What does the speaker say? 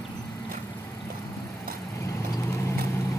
(no speech)